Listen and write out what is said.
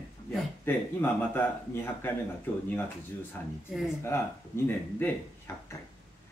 やって、今また200回目が今日2月13日ですから、2年で100回。